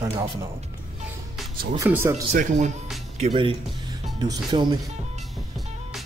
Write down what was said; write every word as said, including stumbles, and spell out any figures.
Turn it off and on. So we're finna set up the second one, get ready, do some filming.